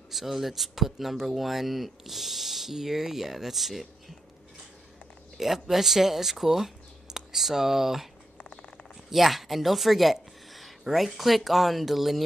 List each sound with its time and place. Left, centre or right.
0.1 s speech: centre
5.4 s speech: centre
9.1 s speech: centre